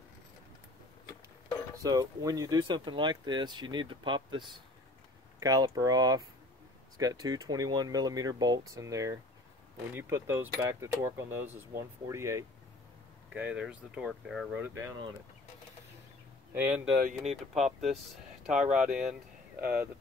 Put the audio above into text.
So when you do something like this, you need to pop this caliper off. It's got two 21 millimeter bolts in there. When you put those back, the torque on those is 148. Okay, there's the torque there. I wrote it down on it. And you need to pop this tie rod end. The